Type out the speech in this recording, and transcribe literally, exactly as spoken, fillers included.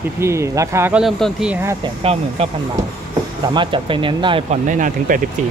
พี่ๆราคาก็เริ่มต้นที่ ห้าแสนเก้าหมื่นเก้าพัน บาท สามารถจัดไฟแนนซ์ได้ผ่อนได้นานถึง แปดสิบสี่